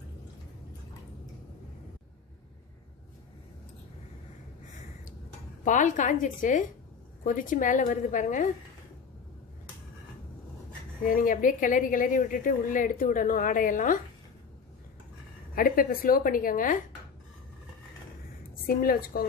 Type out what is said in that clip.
பால் காஞ்சிருச்சு, கொதிச்சு மேலே வருது பாருங்க. இதை நீங்கள் அப்படியே கிளறி கிளறி விட்டுட்டு உள்ளே எடுத்து விடணும் ஆடையெல்லாம். அடுப்பை இப்போ ஸ்லோ பண்ணிக்கோங்க, சிம்மில் வச்சுக்கோங்க.